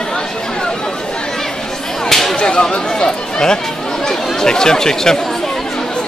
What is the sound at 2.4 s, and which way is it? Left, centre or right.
Chatter, left.